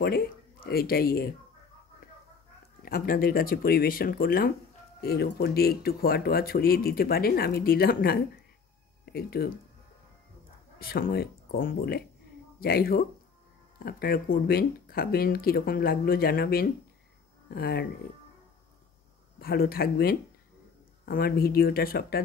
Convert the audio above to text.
পরে এইটা আপনাদের কাছে পরিবেশন করলাম। এর ওপর দিয়ে একটু খোয়া টোয়া ছড়িয়ে দিতে পারেন, আমি দিলাম না, একটু সময় কম বলে। যাই হোক, আপনারা করবেন, খাবেন, কীরকম লাগলো জানাবেন, আর ভালো থাকবেন। আমার ভিডিওটা সবটা।